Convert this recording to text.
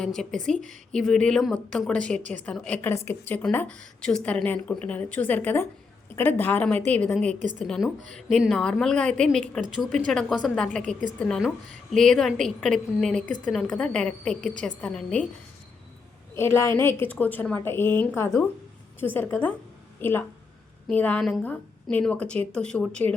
అని చెప్పేసి ఈ వీడియోలో మొత్తం కూడా షేర్ చేస్తాను. ఎక్కడ స్కిప్ చేయకుండా చూస్తారని అనుకుంటున్నాను. చూసారు కదా, ఇక్కడ దారం అయితే ఈ విధంగా ఎక్కిస్తున్నాను. నేను నార్మల్గా అయితే మీకు ఇక్కడ చూపించడం కోసం దాంట్లోకి ఎక్కిస్తున్నాను. లేదు అంటే ఇక్కడ ఇప్పుడు నేను ఎక్కిస్తున్నాను కదా, డైరెక్ట్ ఎక్కిచ్చేస్తానండి. ఎలా అయినా ఎక్కించుకోవచ్చు అనమాట, ఏం కాదు. చూసారు కదా, ఇలా నిదానంగా నేను ఒక చేత్తో షూట్ చేయడం.